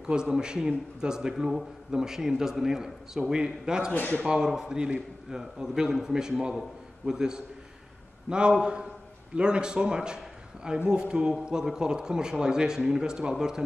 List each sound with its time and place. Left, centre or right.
0.0 s a man's voice: centre
3.9 s speech: left
4.5 s a man's voice: centre